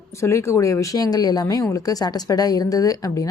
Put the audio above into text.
சொல்லியிருக்கக்கூடிய விஷயங்கள் எல்லாமே உங்களுக்கு சாட்டிஸ்ஃபைடாக இருந்தது அப்படின்னா.